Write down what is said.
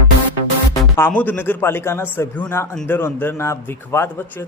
આમોદ નગરપાલિકાના સભ્યોના અંદરો અંદરના વિખવાદ વચ્ચે.